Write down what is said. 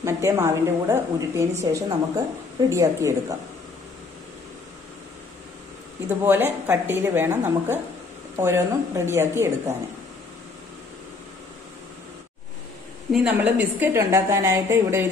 മറ്റേ മാവിന്റെ കൂടെ ഉരുട്ടിയതിന് ശേഷം നമുക്ക് റെഡിയാക്കിയെടുക്കാം. ഇതുപോലെ കട്ടിയിൽ വേണം നമുക്ക് ഓരോന്നും റെഡിയാക്കി എടുക്കാൻ. ഇനി നമ്മൾ ബിസ്ക്കറ്റ് ഉണ്ടാക്കാനായിട്ട് ഇവിടെ ഒരു